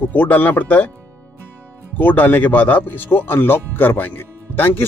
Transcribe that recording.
Code डालना पड़ता है। कोड डालने के बाद आप इसको अनलॉक कर पाएंगे। Thank you.